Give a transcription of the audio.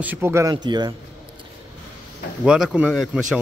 Si può garantire. Guarda come siamo.